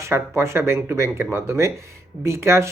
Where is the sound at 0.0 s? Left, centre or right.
Right.